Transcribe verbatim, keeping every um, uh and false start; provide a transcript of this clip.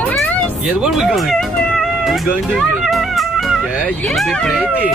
Yeah, where are we going? We're going to... Yeah, you're gonna be pretty.